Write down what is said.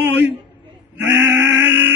Del.